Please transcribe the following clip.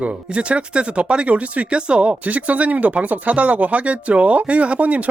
이제 체력 스탯을 더 빠르게 올릴 수 있겠어. 지식 선생님도 방석 사달라고 하겠죠? 에휴, 아버님.